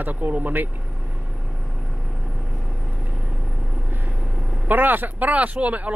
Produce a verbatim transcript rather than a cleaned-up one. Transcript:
Kulma, niin paras, paras Suomen.